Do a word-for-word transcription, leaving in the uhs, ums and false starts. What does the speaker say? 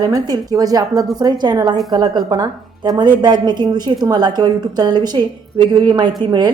मिळतील किंवा जे आपला दुसराही चॅनल आहे कला कल्पना, त्यामध्ये बॅग मेकिंग विषयी तुम्हाला किंवा यूट्यूब चॅनलविषयी वेगवेगळी माहिती मिळेल.